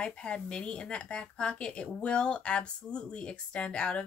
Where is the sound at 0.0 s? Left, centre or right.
Centre.